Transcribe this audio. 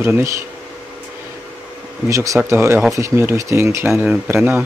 Oder nicht. Wie schon gesagt, da erhoffe ich mir durch den kleineren Brenner.